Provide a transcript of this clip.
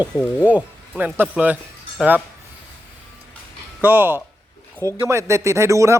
โอ้โหแน่นตึบเลยนะครับ ก็ คงจะไม่ได้ติดให้ดูนะครับ